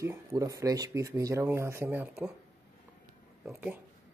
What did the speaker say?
पूरा fresh piece भेज रहा हूँ यहाँ से मैं आपको। ओके।